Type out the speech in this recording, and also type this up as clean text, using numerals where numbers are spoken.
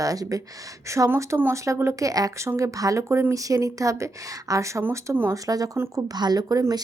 আসবে। সমস্ত মশলাগুলোকে একসঙ্গে ভালো করে মিশিয়ে নিতে হবে। আর সমস্ত মশলা যখন খুব ভালো করে মেশানো।